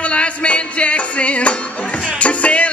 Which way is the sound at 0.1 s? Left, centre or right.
Left.